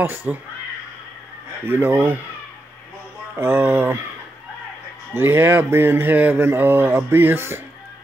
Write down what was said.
Roster. You know, they have been having Abyss.